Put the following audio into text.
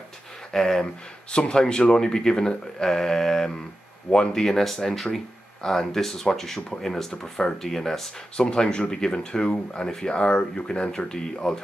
Sometimes you'll only be given one DNS entry, and this is what you should put in as the preferred DNS. Sometimes you'll be given two, and if you are, you can enter the